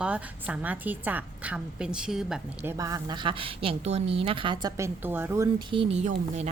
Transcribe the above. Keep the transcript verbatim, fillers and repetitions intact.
ก็สามารถที่จะทำเป็นชื่อแบบไหนได้บ้างนะคะ อย่างตัวนี้นะคะจะเป็นตัวรุ่นที่นิยมเลยนะ